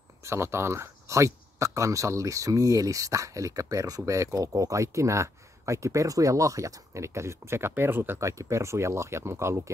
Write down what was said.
Sanotaan haittakansallismielistä, eli Persu, VKK, kaikki nämä, kaikki persujen lahjat, eli siis sekä persut että kaikki persujen lahjat mukaan lukien.